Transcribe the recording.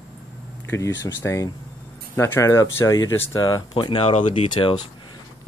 Could use some stain. Not trying to upsell you, just pointing out all the details.